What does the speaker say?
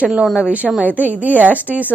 లో ఉన్న విషయం అయితే ఇది. యాస్టీస్.